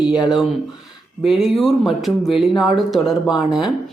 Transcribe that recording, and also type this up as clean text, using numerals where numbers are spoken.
இயலும். வெளியூர் மற்றும் வெளிநாடு தொடர்பான.